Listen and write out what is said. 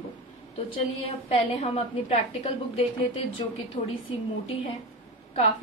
तो चलिए अब पहले हम अपनी प्रैक्टिकल बुक देख लेते हैं, जो कि थोड़ी सी मोटी है काफ़ी।